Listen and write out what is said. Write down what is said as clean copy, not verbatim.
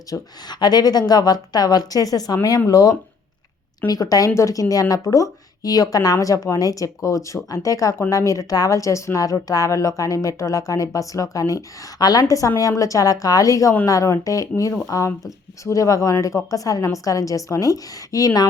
అదేవిధంగా వర్క్ చేసే సమయంలో మీకు టైం దొరికింది అన్నప్పుడు ఈ యొక్క నామజపం అనేది చెప్పుకోవచ్చు. అంతేకాకుండా మీరు ట్రావెల్ చేస్తున్నారు, ట్రావెల్లో కానీ మెట్రోలో కానీ బస్సులో కానీ అలాంటి సమయంలో చాలా ఖాళీగా ఉన్నారు అంటే మీరు సూర్యభగవానుడికి ఒక్కసారి నమస్కారం చేసుకొని ఈ నామ.